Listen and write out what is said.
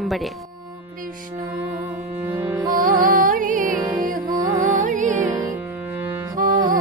Krishna Hare Hare.